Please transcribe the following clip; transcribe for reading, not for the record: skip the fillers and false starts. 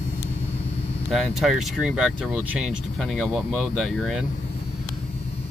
That entire screen back there will change depending on what mode that you're in.